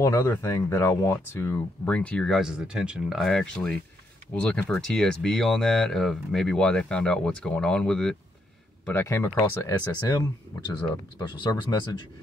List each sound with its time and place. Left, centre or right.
0.0 s speech: centre